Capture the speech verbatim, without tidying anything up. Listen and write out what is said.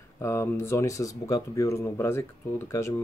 а, зони с богато биоразнообразие, като да кажем